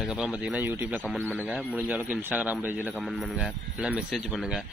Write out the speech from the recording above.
அதுக்கப்புறம் பார்த்தீங்கன்னா யூடியூப்பில் கமெண்ட் பண்ணுங்கள். முடிஞ்ச அளவுக்கு இன்ஸ்டாகிராம் பேஜில் கமெண்ட் பண்ணுங்கள், இல்லை மெசேஜ் பண்ணுங்கள்.